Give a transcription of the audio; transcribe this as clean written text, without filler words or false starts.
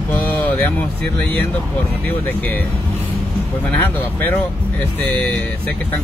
Puedo, digamos, ir leyendo por motivos de que voy manejando, ¿va? Pero sé que están.